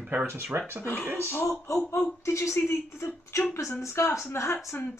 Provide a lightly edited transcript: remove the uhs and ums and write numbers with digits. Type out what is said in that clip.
Imperatus Rex, I think it is. Oh! Did you see the jumpers and the scarves and the hats and